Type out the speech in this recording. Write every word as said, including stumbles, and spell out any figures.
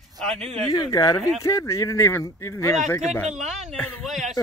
I knew that. You gotta be kidding me. You didn't even you didn't even think well, I couldn't about it. Align the other way. I